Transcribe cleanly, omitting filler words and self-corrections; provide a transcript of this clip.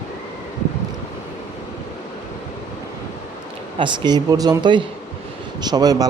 আজকে এই পর্যন্তই, সবাই ভালো।